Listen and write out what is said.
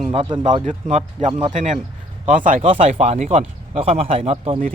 น็อตเดินเบายึดน็อตย้ำน็อตให้แน่น ตอนใส่ก็ใส่ฝานี้ก่อน แล้วค่อยมาใส่น็อตตัวนี้